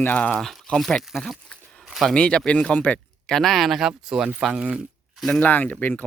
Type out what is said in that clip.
คอมแพคนะครับ ฝั่งนี้จะเป็นคอมแพคกาน่านะครับ ส่วนฝั่งด้านล่างจะเป็น